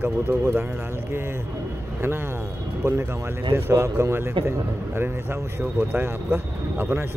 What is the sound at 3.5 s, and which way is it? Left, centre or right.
Speech, right.